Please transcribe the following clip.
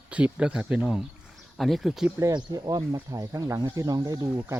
คลิปด้วยค่ะพี่น้อง อันนี้คือคลิปแรกที่อ้อมมาถ่ายข้างหลังให้พี่น้องได้ดูกัน